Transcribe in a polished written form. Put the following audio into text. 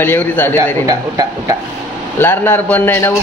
एवढी चालू. उठा उठा उठा. लारणार पण नाही ना.